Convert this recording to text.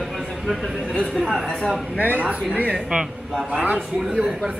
उसको ना ऐसा नहीं सुनिए, हाँ। आप बोलिए ऊपर।